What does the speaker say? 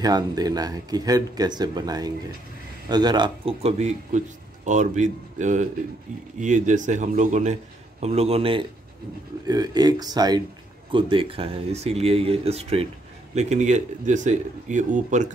ध्यान देना है कि हेड कैसे बनाएंगे। अगर आपको कभी कुछ और भी ये जैसे हम लोगों ने एक साइड को देखा है इसीलिए ये स्ट्रेट, लेकिन ये जैसे ये ऊपर।